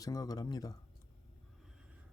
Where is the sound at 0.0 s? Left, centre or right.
Centre.